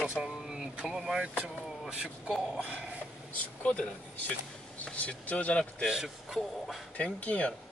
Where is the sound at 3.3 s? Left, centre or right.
Left.